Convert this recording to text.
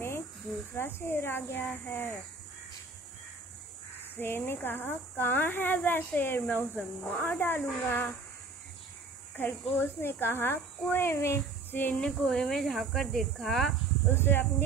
में दूसरा शेर आ गया है। शेर ने कहा, कहाँ है वह शेर, मैं उसे मार डालूंगा। खरगोश ने कहा, कुएं में। शेर ने कुएं में झाँक कर देखा, उसे अपनी।